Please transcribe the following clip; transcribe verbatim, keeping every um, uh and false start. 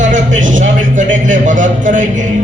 अदालत में शामिल करने के लिए मदद करेंगे।